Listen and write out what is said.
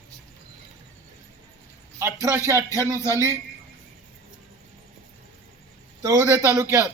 1898 साली तळोदे तालुक्यात.